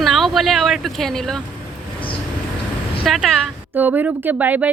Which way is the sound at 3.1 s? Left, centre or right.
Centre.